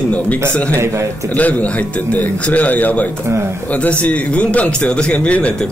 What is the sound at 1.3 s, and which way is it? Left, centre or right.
A man's voice, left.